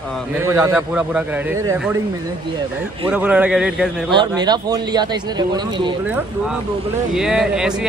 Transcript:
मेरे को जाता है पूरा पूरा क्रेडिट। ये रिकॉर्डिंग मैंने किया है भाई, पूरा पूरा क्रेडिट गाइस मेरे को। और मेरा फोन लिया था इसने रिकॉर्डिंग के लिए। दोगले, दोनों दोगले। ये ऐसी।